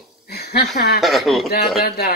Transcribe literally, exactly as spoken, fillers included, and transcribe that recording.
Да, да, да.